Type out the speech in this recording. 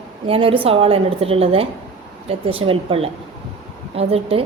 ഞാനൊരു സവാളയാണ് എടുത്തിട്ടുള്ളത്, അത്യാവശ്യം വലിപ്പമുള്ള. അതിട്ട്.